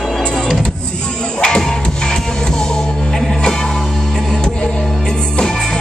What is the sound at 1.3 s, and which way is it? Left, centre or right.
Music, left.